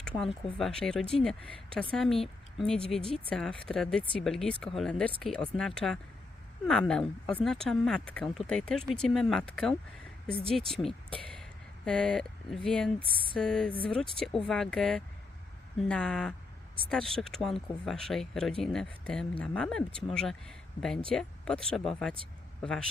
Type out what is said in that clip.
Członków waszej rodziny. Czasami niedźwiedzica w tradycji belgijsko-holenderskiej oznacza mamę, oznacza matkę. Tutaj też widzimy matkę z dziećmi. Więc zwróćcie uwagę na starszych członków waszej rodziny, w tym na mamę. Być może będzie potrzebować waszej.